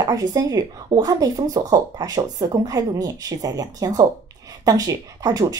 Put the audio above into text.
23日，武汉被封锁后，他首次公开露面是在2天后。当时他主持。